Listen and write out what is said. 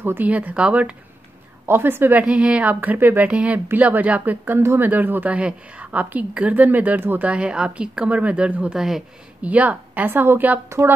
होती है थकावट। ऑफिस में बैठे हैं आप, घर पे बैठे हैं, बिला वजह आपके कंधों में दर्द होता है, आपकी गर्दन में दर्द होता है, आपकी कमर में दर्द होता है, या ऐसा हो कि आप थोड़ा।